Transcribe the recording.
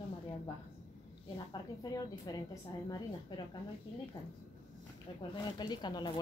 Mareas bajas. Y en la parte inferior diferentes aves marinas, pero acá no hay pelícanos. Recuerden el pelícano, la